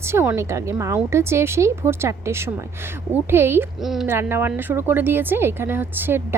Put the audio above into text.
অনেক আগে। মা উঠেছে সেই ভোর 4টের সময়, উঠেই রান্না বান্না শুরু করে দিয়েছে। এখানে হচ্ছে।